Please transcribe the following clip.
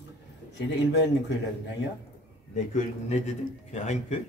Şeyde İlbeyli'nin köylerinden ya. Ne köy, ne dedim? Hangi köy?